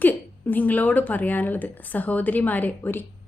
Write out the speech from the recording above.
നിങ്ങളോട് പറയാനുള്ളത്, സഹോദരിമാരെ, ഒരിക്കലും.